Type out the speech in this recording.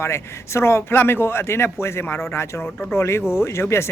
တယ်ဆိုတော့ဖလာမင်ကိုအသင်းနဲ့ပွဲစဉ်မှာတော့ဒါကျွန်တော်တော်တော်လေးကိုရုပ်ပြက်။